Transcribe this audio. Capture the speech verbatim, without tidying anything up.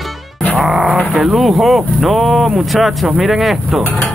¡Ah, qué lujo! No, muchachos, miren esto.